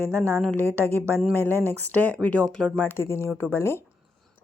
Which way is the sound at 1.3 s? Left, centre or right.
Left.